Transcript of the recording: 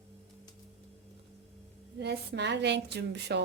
Resmen renk cümbüşü oldu.